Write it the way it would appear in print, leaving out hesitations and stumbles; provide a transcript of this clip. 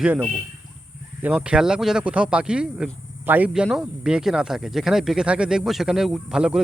ধুয়ে নেবো এবং খেয়াল রাখবো যাতে কোথাও পাখি পাইপ যেন বেঁকে না থাকে। যেখানে বেঁকে থাকে দেখবো সেখানে ভালো করে।